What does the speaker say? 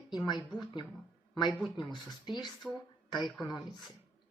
І майбутньому, майбутньому суспільству та економіці.